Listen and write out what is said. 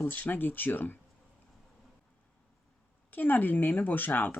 Yapılışına geçiyorum. Kenar ilmeğimi boşaldım.